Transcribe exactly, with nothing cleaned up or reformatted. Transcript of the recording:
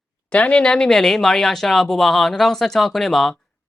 တန်းနစ်နမ်းမိမယ်လေမာရီယာရှာရာပိုဗာဟာနှစ်ထောင့်ဆယ့်ခြောက်ခုနှစ်မှာ